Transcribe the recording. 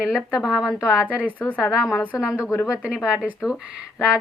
నిర్లిప్త భావంతో ఆచరిస్తూ సదా మనసునందు గురుభక్తిని పాటిస్తూ.